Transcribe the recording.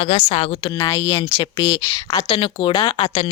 సాగుతున్నాయి అని చెప్పి అతను కూడా అతని.